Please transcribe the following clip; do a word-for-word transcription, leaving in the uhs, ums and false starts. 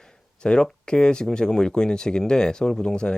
자, 이렇게 지금 제가 뭐 읽고 있는 책인데 서울 부동산의